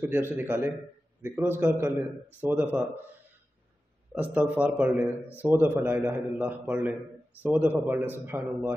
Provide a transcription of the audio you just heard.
जेब से निकालें, ज़िक्र अज़कार कर लें, 100 दफ़ा अस्तग़फ़ार पढ़ लें, 100 दफ़ा ला इलाहा इल्लल्लाह पढ़ लें, 100 दफ़ा पढ़ लें सुब्हानअल्लाह।